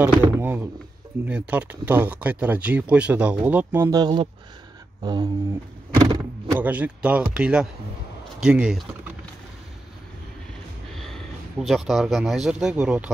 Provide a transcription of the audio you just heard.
Могу тартып дагы кайтара жыйып койсо дагы болот. Мындай кылып багажник дагы кыйла кеңейет. Бул жакта органайзерде көрүп.